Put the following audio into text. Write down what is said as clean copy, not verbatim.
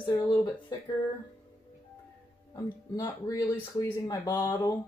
They're a little bit thicker. I'm not really squeezing my bottle.